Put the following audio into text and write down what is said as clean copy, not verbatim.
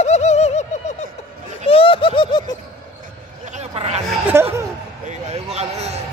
Kaya paraan. Ay, ayaw mo kami.